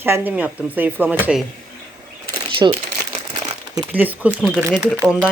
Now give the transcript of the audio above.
Kendim yaptım zayıflama çayı. Şu hibiskus mudur nedir ondan.